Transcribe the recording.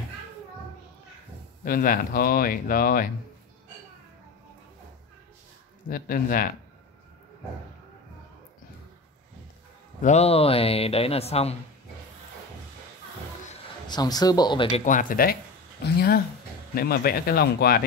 Đơn giản thôi, rồi. Rất đơn giản. Rồi, đấy là xong. Xong sơ bộ về cái quạt rồi đấy nhá. Nếu mà vẽ cái lòng quạt.